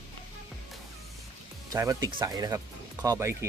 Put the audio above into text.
ใช้พลาสติกใสนะครับครอบไว้อีกที